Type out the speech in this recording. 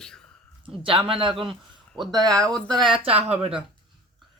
জামাই না এখন ওর দ্বারা আর চা হবে না।